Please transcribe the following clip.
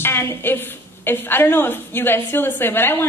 And if I don't know if you guys feel this way, but I want